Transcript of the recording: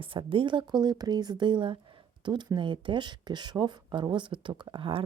Садила, коли приїздила. Тут в неї теж пішов розвиток гарний.